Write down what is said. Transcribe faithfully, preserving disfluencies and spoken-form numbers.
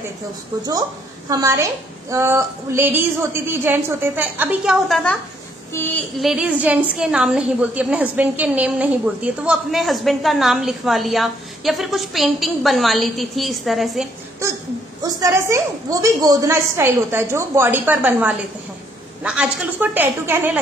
थे उसको, जो हमारे लेडीज होती थी, जेंट्स होते थे। अभी क्या होता था कि लेडीज जेंट्स के नाम नहीं बोलती, अपने हस्बैंड के नेम नहीं बोलती है, तो वो अपने हस्बैंड का नाम लिखवा लिया या फिर कुछ पेंटिंग बनवा लेती थी इस तरह से। तो उस तरह से वो भी गोदना स्टाइल होता है जो बॉडी पर बनवा लेते हैं ना, आजकल उसको टैटू कहने लगे।